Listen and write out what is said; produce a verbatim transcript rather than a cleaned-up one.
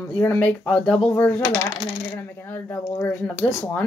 You're gonna make a double version of that, and then you're gonna make another double version of this one.